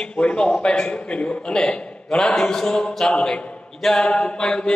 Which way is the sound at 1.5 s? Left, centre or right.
Centre.